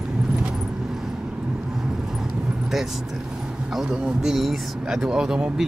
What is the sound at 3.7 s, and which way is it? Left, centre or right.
Speech, centre.